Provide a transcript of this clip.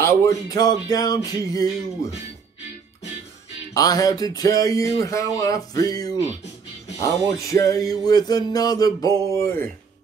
I wouldn't talk down to you. I have to tell you how I feel. I won't share you with another boy.